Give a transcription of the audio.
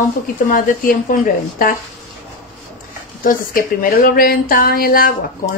Un poquito más de tiempo en reventar. Entonces, que primero lo reventaban el agua con